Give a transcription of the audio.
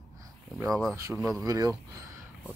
Maybe I'll shoot another video.